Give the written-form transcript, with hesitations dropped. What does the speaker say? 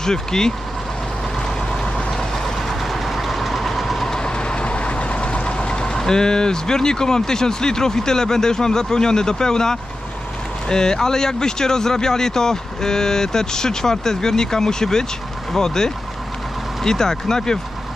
Żywki. W zbiorniku mam 1000 litrów i tyle będę już mam zapełniony do pełna. Ale jakbyście rozrabiali, to te 3/4 zbiornika musi być wody. I tak, najpierw